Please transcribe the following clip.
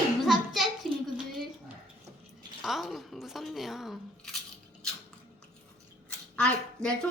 무섭죠, 친구들? 아우, 무섭네요. 아, 내 손.